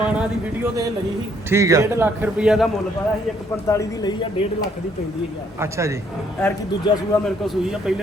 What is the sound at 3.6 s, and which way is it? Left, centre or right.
Speech, centre.